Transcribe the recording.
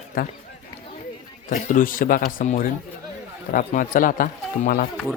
तर दृश्य बघा समोरील. तर आपण चला आता तुम्हाला पूर्ण.